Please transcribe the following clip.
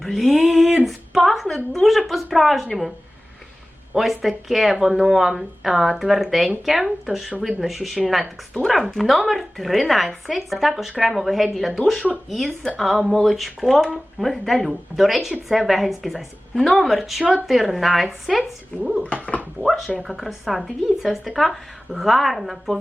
Блін, пахне дуже по-справжньому. Ось таке воно тверденьке, тож видно, що щільна текстура. Номер 13. Також кремовий гель для душу із молочком мигдалю. До речі, це веганський засіб. Номер 14. Ух, боже, яка краса! Дивіться, ось така гарна.